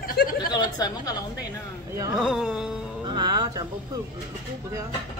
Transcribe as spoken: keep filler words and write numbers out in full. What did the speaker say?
Cái là xài món cái lòng đây nè. À, chẳng bố phụ bố bố theo.